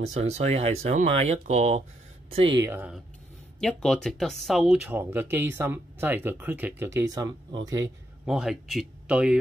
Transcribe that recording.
純粹係想買一個即係一個值得收藏嘅機芯，即係個 Cricket 嘅機芯。OK，我係絕對。